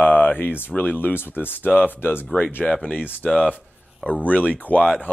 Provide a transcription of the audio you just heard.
He's really loose with his stuff, does great Japanese stuff, a really quiet,